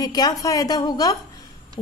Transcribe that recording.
क्या फायदा होगा?